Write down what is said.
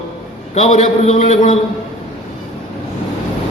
का बरं यापूर्वी जमलं नाही कोणाला?